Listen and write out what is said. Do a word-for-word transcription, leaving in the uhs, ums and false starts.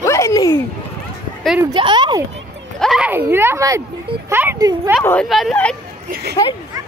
ओए नहीं, रुक जा, ओए ओए हिला मत, हट, मैं बहुत मारूंगा, हट हट।